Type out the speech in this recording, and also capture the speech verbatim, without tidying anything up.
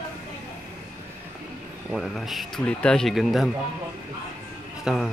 Oh la vache, tout l'étage est Gundam. Putain.